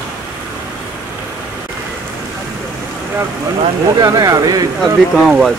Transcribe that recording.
यार हो गया ना यार ये। अभी कहाँ हुआ?